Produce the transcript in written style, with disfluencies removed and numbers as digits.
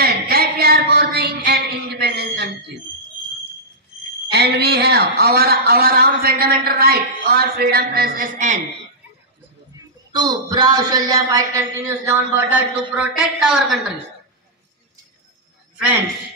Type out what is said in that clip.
That we are born in an independent country. And we have our own fundamental right for freedom, press and to brave soldier fight continuously on border to protect our country. Friends,